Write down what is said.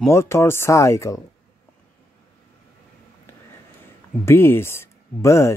Motorcycle. Bis, bus.